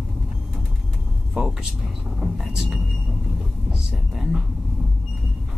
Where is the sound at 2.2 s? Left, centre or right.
Centre.